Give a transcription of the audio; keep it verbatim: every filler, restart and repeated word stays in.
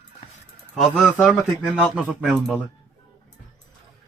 Fazla da sarma, teknenin altına sokmayalım balığı.